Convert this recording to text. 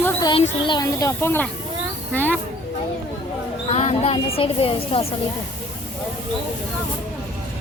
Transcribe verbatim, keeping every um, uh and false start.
Friends, உள்ளே வந்துட்டோம். போங்களா. ஆ ஆ அந்த அந்த சைடு போய் வச்சுட்டு வா சொல்லிட்டு.